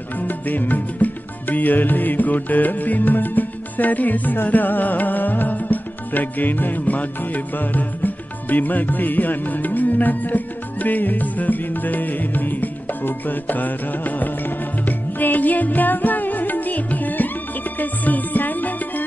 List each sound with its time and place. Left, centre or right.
0.3 s music: left